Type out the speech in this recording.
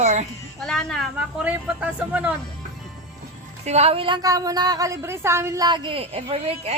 Wala na, makuripot ang sumunod. Si Wawi lang kamo nakakalibre sa amin lagi. Every weekend.